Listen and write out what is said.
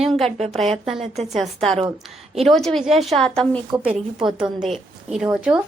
గడిపే ప్రయత్నాలు అయితే చేస్తారు. ఈరోజు విజయ శాతం మీకు పెరిగిపోతుంది. ఈరోజు.